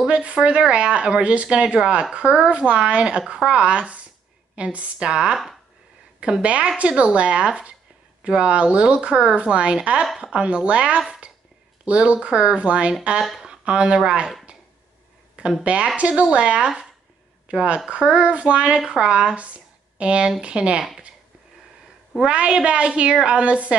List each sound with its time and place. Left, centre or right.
0.1 s a woman's voice: right
4.9 s speech: centre
6.4 s speech: right
15.6 s a woman's voice: right
22.2 s a woman's voice: right